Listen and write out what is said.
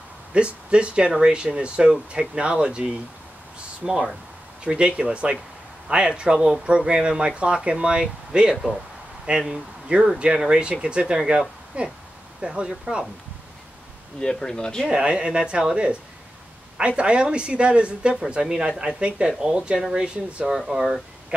This generation is so technology smart. It's ridiculous. Like, I have trouble programming my clock in my vehicle, and your generation can sit there and go, "Eh, what the hell's your problem?" Yeah, pretty much. Yeah, and that's how it is. I only see that as a difference. I mean, I think that all generations are.